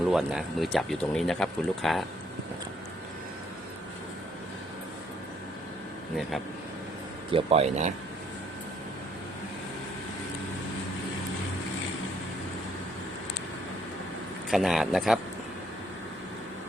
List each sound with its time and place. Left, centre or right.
0.1 s speech: centre
7.3 s speech: right
14.5 s speech: centre